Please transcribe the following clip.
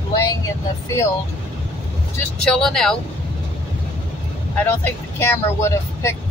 Laying in the field, just chilling out. I don't think the camera would have picked